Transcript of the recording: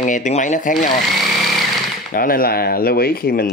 Nghe tiếng máy nó khác nhau. Đó nên là lưu ý khi mình.